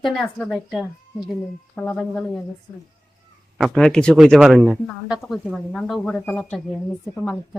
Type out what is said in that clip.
এখানে আসলে বাইকটা দিলে তালা ভাঙ্গা লইয়া গেছে। আপনারা কিছু কইতে পারেন না? না, আমরা তো কইতে পারি না, আমরা উপরে তালাটা গিয়ে নিচে তো মালিক।